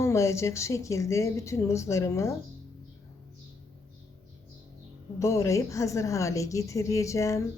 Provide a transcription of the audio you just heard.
Olmayacak şekilde bütün muzlarımı doğrayıp hazır hale getireceğim.